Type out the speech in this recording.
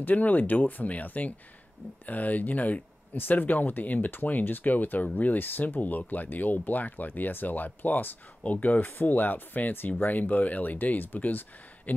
It didn't really do it for me. I think, you know, instead of going with the in-between, just go with a really simple look like the all black, like the SLI Plus, or go full out fancy rainbow LEDs, because in